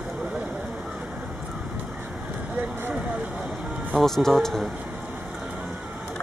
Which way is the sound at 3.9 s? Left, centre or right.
Centre.